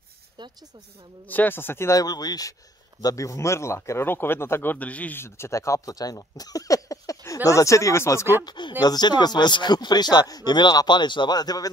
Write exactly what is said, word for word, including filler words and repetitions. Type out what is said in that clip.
Ja, česa se najbolj bojim? Česa se ti najbolj bojiš? Da bi vmrla, ker roko vedno tako gor držiš, če te je kap slučajno. Na začetku, ko smo skupaj, na začetku, ko smo skupaj prišla, je imela na panično napad, te pa vedno.